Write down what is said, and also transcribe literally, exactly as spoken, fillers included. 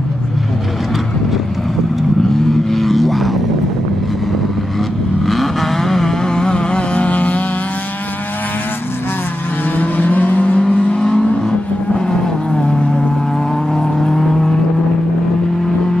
Wow.